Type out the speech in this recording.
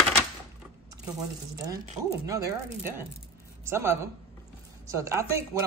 Before this is done. Oh, no, they're already done. Some of them. So I think what